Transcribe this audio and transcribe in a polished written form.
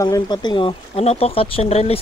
Lang rin pating oh. Ano to? Catch and release.